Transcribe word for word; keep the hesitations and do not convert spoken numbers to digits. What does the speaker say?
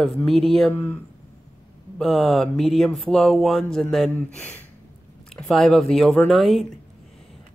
Of medium, uh, medium flow ones, and then five of the overnight.